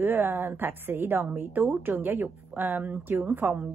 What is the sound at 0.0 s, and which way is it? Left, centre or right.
Speech, right.